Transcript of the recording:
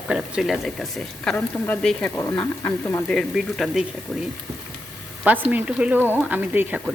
চলে যাইতেছে, কারণ তোমরা দেখা করো না, আমি তোমাদের ভিডিওটা দেখা করি। 5 মিনিট হইলেও আমি দেখা করি।